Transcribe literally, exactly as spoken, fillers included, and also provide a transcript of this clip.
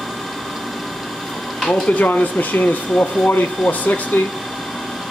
Voltage on this machine is four forty, four sixty.